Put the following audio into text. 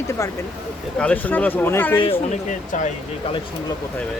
নিতে পারবেন। কালেকশনগুলো অনেকে অনেকে চাই যে কালেকশনগুলো কোথায় ভাই।